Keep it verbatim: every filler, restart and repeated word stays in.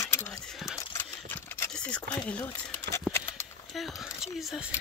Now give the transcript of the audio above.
My God, this is quite a lot. Oh, Jesus.